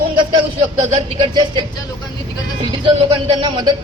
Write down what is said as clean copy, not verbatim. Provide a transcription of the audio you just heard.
कोण कसं काय घुसू शकतं, जर तिकडच्या स्टेटच्या लोकांनी, तिकडच्या सिटीजन लोकांनी त्यांना मदत.